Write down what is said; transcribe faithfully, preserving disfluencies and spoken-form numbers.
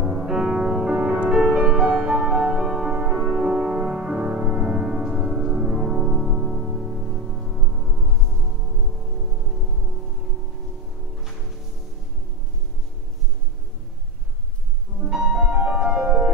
(no speech)